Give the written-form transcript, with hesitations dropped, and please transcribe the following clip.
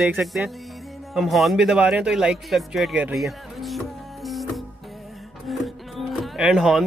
देख सकते हैं हम हॉर्न भी दबा रहे हैं तो ये लाइट फ्लक्चुएट कर रही है एंड हॉर्न।